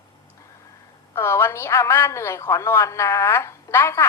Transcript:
วันนี้อาม่าเหนื่อยขอนอนนะ ได้ค่ะ